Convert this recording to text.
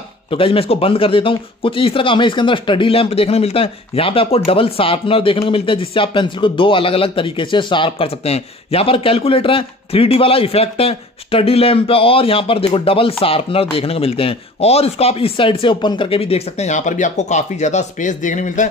तो गाइस मैं इसको बंद कर देता हूं। कुछ इस तरह का हमें इसके अंदर स्टडी लैंप देखने को मिलता है। यहाँ पे आपको डबल शार्पनर देखने को मिलता है, जिससे आप पेंसिल को दो अलग अलग तरीके से शार्प कर सकते हैं। यहाँ पर कैलकुलेटर है, 3D वाला इफेक्ट है, स्टडी लैंप है और यहाँ पर देखो डबल शार्पनर देखने को मिलते हैं। और इसको आप इस साइड से ओपन करके भी देख सकते हैं। यहाँ पर भी आपको काफी ज्यादा स्पेस देखने को मिलता है।